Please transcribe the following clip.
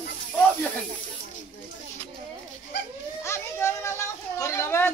ও বিয়ান। আমি।